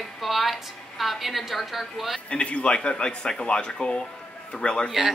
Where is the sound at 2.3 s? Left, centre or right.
Left.